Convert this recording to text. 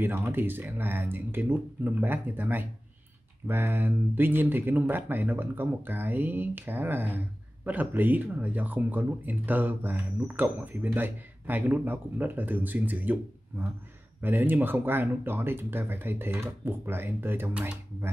Vì nó thì sẽ là những cái nút numpad như thế này. Và tuy nhiên thì cái numpad này nó vẫn có một cái khá là bất hợp lý, là do không có nút Enter và nút cộng ở phía bên đây. Hai cái nút đó cũng rất là thường xuyên sử dụng. Đó. Và nếu như mà không có hai nút đó thì chúng ta phải thay thế bắt buộc là Enter trong này và